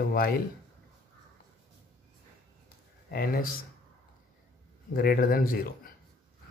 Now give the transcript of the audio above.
While n is greater than 0.